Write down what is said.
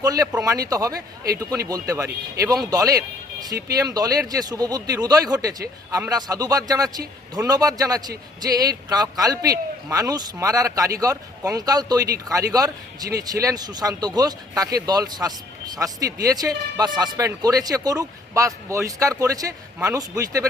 করলে প্রমাণিত হবে, এইটুকুনি বলতে পারি। এবং দলের সিপিএম দলের যে শুভবুদ্ধির উদয় ঘটেছে, আমরা সাধুবাদ জানাচ্ছি, ধন্যবাদ জানাচ্ছি যে এই কালপিট মানুষ মারার কারিগর, কঙ্কাল তৈরির কারিগর যিনি ছিলেন সুশান্ত ঘোষ, তাকে দল শাস্তি দিয়েছে বা সাসপেন্ড করেছে করুক বা বহিষ্কার করেছে, মানুষ বুঝতে পেরে।